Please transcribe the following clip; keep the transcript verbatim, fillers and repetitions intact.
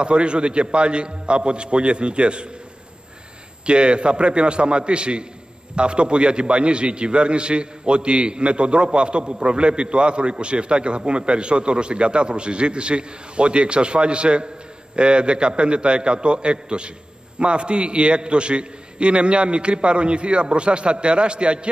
Καθορίζονται και πάλι από τις πολυεθνικές. Και θα πρέπει να σταματήσει αυτό που διατυμπανίζει η κυβέρνηση, ότι με τον τρόπο αυτό που προβλέπει το άρθρο είκοσι επτά, και θα πούμε περισσότερο στην κατ' άρθρο συζήτηση, ότι εξασφάλισε δεκαπέντε τοις εκατό έκπτωση. Μα αυτή η έκπτωση είναι μια μικρή παρονυθία μπροστά στα τεράστια κέρδη.